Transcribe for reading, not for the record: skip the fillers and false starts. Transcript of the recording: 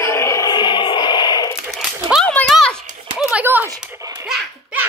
Oh my gosh! Oh my gosh! Back! Back!